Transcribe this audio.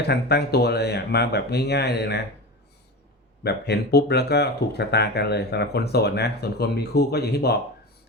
ทันตั้งตัวเลยอ่ะมาแบบง่ายๆเลยนะ แบบเห็นปุ๊บแล้วก็ถูกชะตากันเลยสำหรับคนโสดนะ ส่วนคนมีคู่ก็อย่างที่บอก